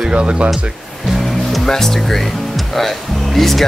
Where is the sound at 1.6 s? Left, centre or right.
Centre.